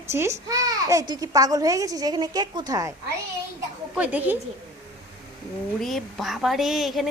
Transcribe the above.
হ্যাঁ। এই তুই কি পাগল হয়ে গেছিস? এখানে কেক কোথায়? আরে এই দেখো। কই দেখি। ওরে বাবারে, এখানে।